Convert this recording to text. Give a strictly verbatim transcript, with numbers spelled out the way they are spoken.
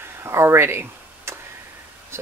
already.